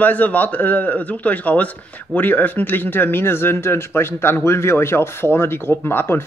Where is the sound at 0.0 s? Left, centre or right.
Left.